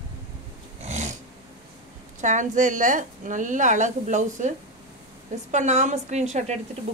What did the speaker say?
சான்ஸே இல்லை. நல்ல அழகு ப்ளவுஸு. மிஸ் பண்ணாமல் ஸ்க்ரீன்ஷாட் எடுத்துகிட்டு புக்.